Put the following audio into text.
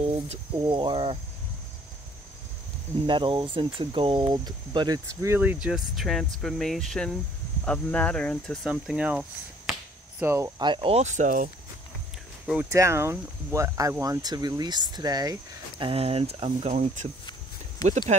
Or metals into gold, but it's really just transformation of matter into something else. So I also wrote down what I want to release today, and I'm going to, with the pen.